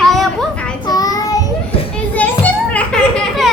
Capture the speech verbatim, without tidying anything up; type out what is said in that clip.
Hi Appu. Hi.